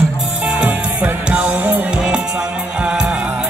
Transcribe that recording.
แฟนเก่า สั่งอาย